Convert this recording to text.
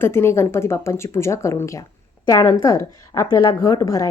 पद्धतीने गणपती बाप्पांची पूजा करून घ्या. त्यानंतर आपल्याला घट भरायला.